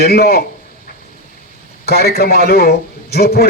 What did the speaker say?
ఎన్నో కార్యక్రమాలు జూపూడి.